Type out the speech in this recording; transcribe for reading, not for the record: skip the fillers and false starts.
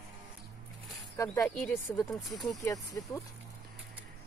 Когда ирисы в этом цветнике отцветут,